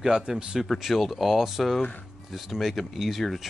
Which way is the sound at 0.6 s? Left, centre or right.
Centre.